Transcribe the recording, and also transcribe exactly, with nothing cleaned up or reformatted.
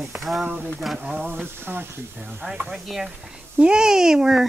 How they got all this concrete down. All right, we're here. Yay, we're